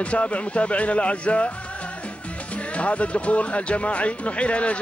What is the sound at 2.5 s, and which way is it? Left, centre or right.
Speech, left.